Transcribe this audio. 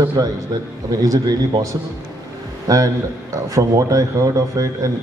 Surprised that, I mean, is it really possible? And from what I heard of it, and